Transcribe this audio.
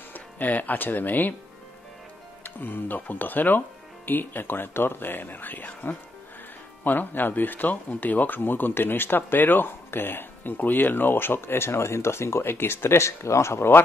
HDMI 2.0 y el conector de energía, ¿eh? Bueno, ya habéis visto un T-Box muy continuista, pero que incluye el nuevo SoC S905X3 que vamos a probar.